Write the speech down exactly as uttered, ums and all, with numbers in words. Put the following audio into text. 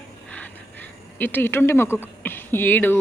ఇటు ఇటుండి మొక్కు ఏడు.